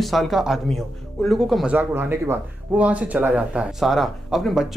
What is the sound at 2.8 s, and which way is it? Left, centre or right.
Speech, right.